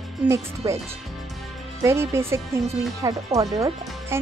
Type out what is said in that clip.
mixed veg. Very basic things we had ordered.